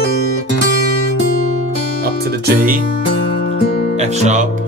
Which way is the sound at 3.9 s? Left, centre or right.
Right.